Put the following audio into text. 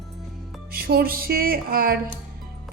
সর্ষে আর।